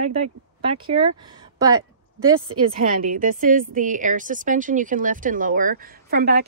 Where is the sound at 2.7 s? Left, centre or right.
Right.